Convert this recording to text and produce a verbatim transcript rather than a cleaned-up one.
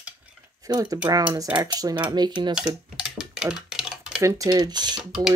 I feel like the brown is actually not making this a, a vintage blue.